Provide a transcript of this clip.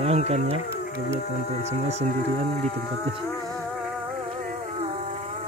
Bayangkan ya, apabila teman-teman semua sendirian di tempat ini.